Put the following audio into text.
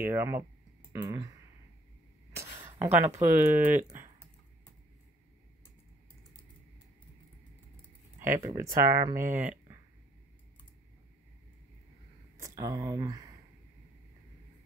Here, I'm gonna put happy retirement.